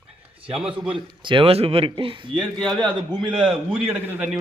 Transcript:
செம சூப்பர். செம சூப்பர். இயற்கையாவே அது பூமியில ஊறி கிடக்கிற தண்ணி.